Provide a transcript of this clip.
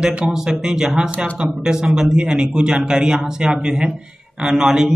पहुंच सकते हैं, जहां से आप कंप्यूटर संबंधी अनेकों जानकारी यहां से आप जो है नॉलेज।